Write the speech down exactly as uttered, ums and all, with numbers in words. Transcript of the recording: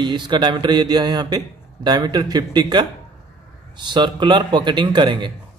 इसका डायमीटर ये दिया है यहाँ पे, डायमीटर फिफ्टी का सर्कुलर पॉकेटिंग करेंगे।